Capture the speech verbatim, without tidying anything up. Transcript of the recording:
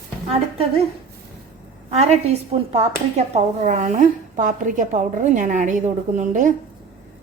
അടുത്തത് അര teaspoon paprika പൗഡറാണ്. പാപ്രിക്ക പൗഡർ ഞാൻ ആഡ് ചെയ്ത് കൊടുക്കുന്നുണ്ട്.